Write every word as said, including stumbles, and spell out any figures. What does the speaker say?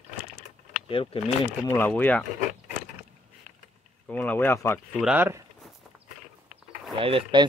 Quiero que miren cómo la voy a, cómo la voy a facturar. Y ahí dispensen.